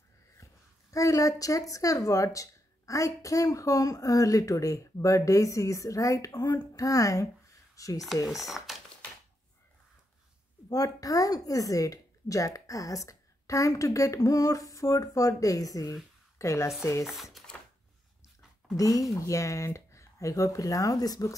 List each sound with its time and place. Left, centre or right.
0.9 s speech: left
7.7 s a sound: left
8.3 s speech: centre
10.7 s a woman's voice: left
17.0 s speech: centre
18.8 s speech: left